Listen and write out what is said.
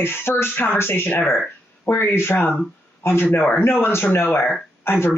First conversation ever. Where are you from? I'm from nowhere. No one's from nowhere. I'm from